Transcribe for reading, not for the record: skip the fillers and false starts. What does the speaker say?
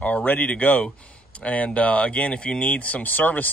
are ready to go. And again, if you need some service